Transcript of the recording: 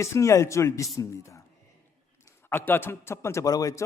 승리할 줄 믿습니다. 아까 첫 번째 뭐라고 했죠?